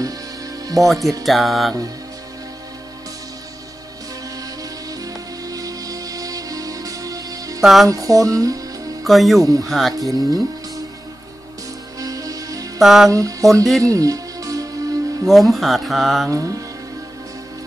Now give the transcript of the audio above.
บ่จืดจาง ต่างคนก็ยุ่งหากิ๋น ต่างคนดิ้นงมหาทาง